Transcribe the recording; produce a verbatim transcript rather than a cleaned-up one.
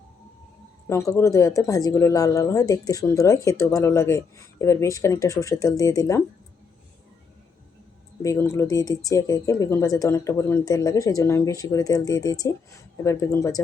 লঙ্কা গুঁড়ো দেওয়াতে ভাজিগুলো লাল লাল হয়, দেখতে সুন্দর হয়, খেতেও ভালো লাগে। এবার বেশ খানিকটা সর্ষের তেল দিয়ে দিলাম। বেগুনগুলো দিয়ে দিচ্ছি একে একে। বেগুন ভাজাতে অনেকটা পরিমাণে তেল লাগে, সেই জন্য আমি বেশি করে তেল দিয়ে দিয়েছি। এবার বেগুন ভাজা।